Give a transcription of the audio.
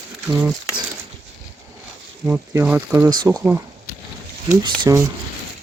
От. От ягодка засохла. І все.